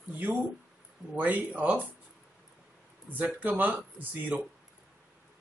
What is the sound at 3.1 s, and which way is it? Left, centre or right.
A man's voice, right.